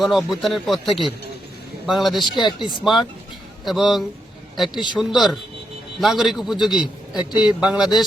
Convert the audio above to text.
গণ অভ্যুত্থানের পর থেকে বাংলাদেশকে একটি স্মার্ট এবং একটি সুন্দর নাগরিক উপযোগী একটি বাংলাদেশ।